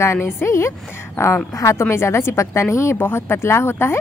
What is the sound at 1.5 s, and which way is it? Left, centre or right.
Speech, left.